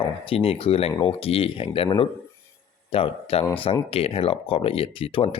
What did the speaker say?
ที่นี่คือแหล่งโลกีแห่งแดนมนุษย์ เจ้าจังสังเกตให้รอบคอบละเอียดถี่ถ้วนเ